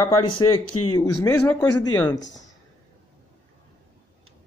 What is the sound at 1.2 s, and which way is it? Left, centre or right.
Speech, centre.